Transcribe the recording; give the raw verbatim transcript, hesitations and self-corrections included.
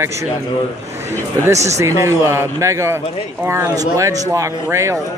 But this is the new uh, Mega Arms Wedgelock Rail.